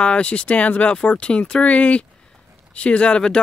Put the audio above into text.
She stands about 14'3". She is out of a